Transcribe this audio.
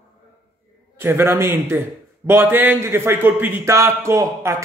Cioè, veramente. Boateng che fa i colpi di tacco a